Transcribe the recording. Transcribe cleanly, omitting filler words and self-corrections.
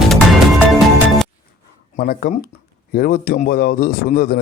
வணக்கம். 79வது சுதந்திர தின.